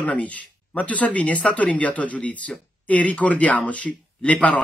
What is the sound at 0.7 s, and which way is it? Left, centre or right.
Speech, left.